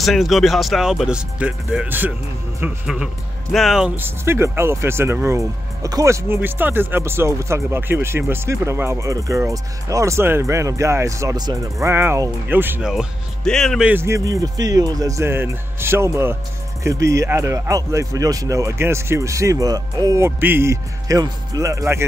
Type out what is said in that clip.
Saying it's gonna be hostile, but it's now, speaking of elephants in the room, of course, when we start this episode, we're talking about Kirishima sleeping around with other girls, and all of a sudden, random guys is all of a sudden around Yoshino. The anime is giving you the feels as in Shouma could be either an outlet for Yoshino against Kirishima, or be him like.